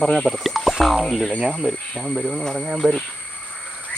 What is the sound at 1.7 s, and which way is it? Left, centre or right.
Speech, left.